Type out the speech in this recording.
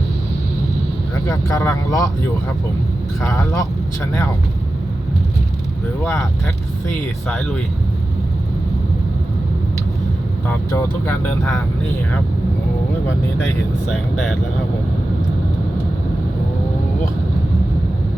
แล้วก็กำลังเลาะอยู่ครับผม ขาเลาะ Channel หรือว่าแท็กซี่สายลุย ตอบโจทย์ทุกการเดินทางนี่ครับ โอ้ยวันนี้ได้เห็นแสงแดดแล้วครับผม โอ้